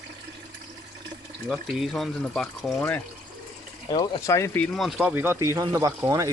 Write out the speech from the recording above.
We got these ones in the back corner. I try and feed them one spot, we got these ones in the back corner.